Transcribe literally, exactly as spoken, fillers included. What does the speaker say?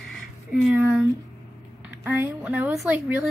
And I, when I was like really